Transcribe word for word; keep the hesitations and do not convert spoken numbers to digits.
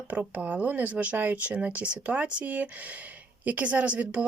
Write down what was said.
Пропало, незважаючи на ті ситуації, які зараз відбуваються.